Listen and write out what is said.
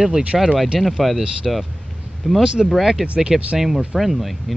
Try to identify this stuff. But most of the brackets they kept saying were friendly.